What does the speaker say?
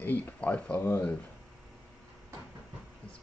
855. It's